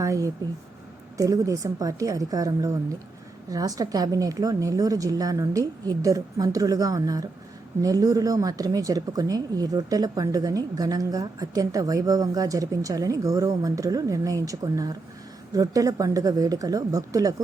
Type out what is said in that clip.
Hi AP. Telugu Desam party అధికారంలో ఉంది. రాష్ట్ర కేబినెట్లో నెల్లూరు జిల్లా నుండి ఇద్దరు మంత్రులుగా ఉన్నారు. నెల్లూరులో మాత్రమే జరుపుకునే ఈ రొట్టెల పండుగని ఘనంగా, అత్యంత వైభవంగా జరిపించాలని గౌరవ మంత్రులు నిర్ణయించుకున్నారు. రొట్టెల పండుగ వేడుకలో భక్తులకు.